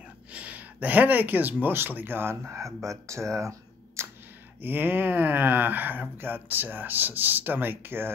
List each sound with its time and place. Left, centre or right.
0.3 s speech: right
4.6 s speech: right